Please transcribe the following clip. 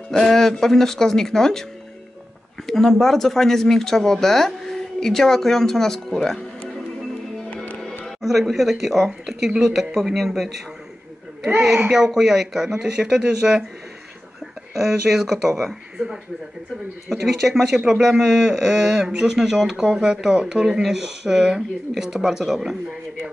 Powinno wszystko zniknąć. Ono bardzo fajnie zmiękcza wodę i działa kojąco na skórę. Zrobił się taki, o, taki glutek powinien być. Trochę jak białko jajka. Znaczy się wtedy, że jest gotowe. Oczywiście jak macie problemy brzuszne, żołądkowe, to również jest to bardzo dobre.